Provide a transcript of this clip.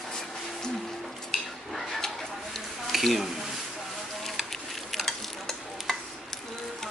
김.